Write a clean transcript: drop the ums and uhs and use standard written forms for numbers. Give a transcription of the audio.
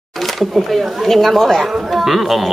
你唔敢摸佢啊？嗯，我唔。